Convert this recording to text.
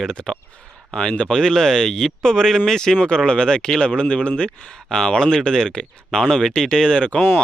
எடுத்துட்டோம். இந்த பகுதியில் இப்போ வரையிலுமே சீமக்கருவேல விதை கீழே விழுந்து விழுந்து வளர்ந்துக்கிட்டே இருக்குது. நானும் வெட்டிக்கிட்டே தான் இருக்கோம்.